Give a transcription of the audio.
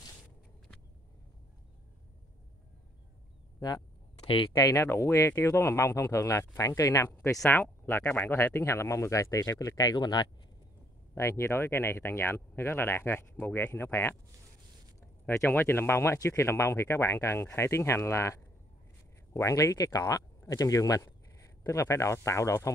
Đó. Thì cây nó đủ cái yếu tố làm bông thông thường là khoảng cây 5, cây 6 là các bạn có thể tiến hành làm bông được rồi, tùy theo cái lịch cây của mình thôi. Đây, như đối với cây này thì tàn nhện nó rất là đạt rồi, bộ rễ thì nó khỏe. Rồi trong quá trình làm bông á, trước khi làm bông thì các bạn cần phải tiến hành là quản lý cái cỏ ở trong vườn mình, tức là phải tạo độ thông.